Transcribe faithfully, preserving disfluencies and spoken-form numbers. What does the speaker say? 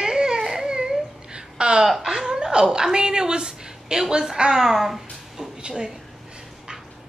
Uh, I don't know. I mean, it was, it was, um, ooh, get your leg.